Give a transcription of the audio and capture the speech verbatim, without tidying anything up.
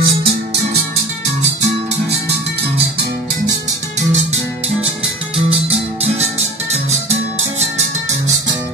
(no speech)